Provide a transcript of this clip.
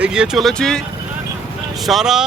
এগিয়ে চলেছি। সারা।